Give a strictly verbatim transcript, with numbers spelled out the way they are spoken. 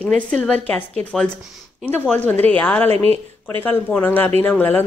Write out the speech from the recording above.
Silver cascade falls. இந்த falls வந்துட்டு யாராலையுமே கொடைக்கானல் போனாங்க அப்படின்னா அவங்களால.